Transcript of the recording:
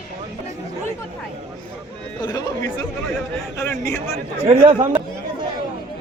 সামনে।